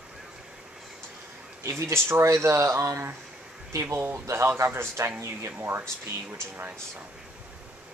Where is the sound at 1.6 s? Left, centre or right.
Right.